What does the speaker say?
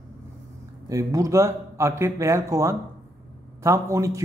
Burada Akrep ve Yelkovan tam 12.